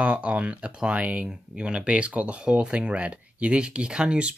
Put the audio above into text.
On applying, you want to base coat the whole thing red. You can use